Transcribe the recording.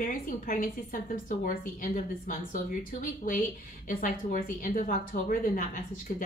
Experiencing pregnancy symptoms towards the end of this month. So if your 2-week wait is like towards the end of October, then that message could